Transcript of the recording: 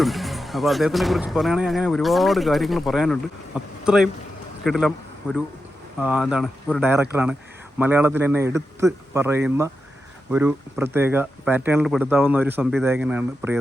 അപ്പോൾ അദ്ദേഹത്തിനെ കുറിച്ച് പറയുകയാണെങ്കിൽ അങ്ങനെ ഒരുപാട് കാര്യങ്ങൾ പറയാനുണ്ട്. അത്രയും കിടിലം ഒരു എന്താണ് ഒരു ഡയറക്ടറാണ്. മലയാളത്തിൽ തന്നെ എടുത്ത് പറയുന്ന ഒരു പ്രത്യേക പാറ്റേണിൽ പെടുത്താവുന്ന ഒരു സംവിധായകനാണ്.